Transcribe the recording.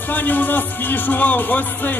Останнім у нас фінішував ось цей.